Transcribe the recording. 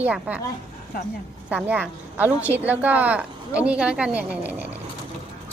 อย่างป่ะ สามอย่าง สามอย่าง เอาลูกชิดแล้วก็ไอ้นี่ก็แล้วกันเนี่ยเนี่ยเนี่ยเนี่ย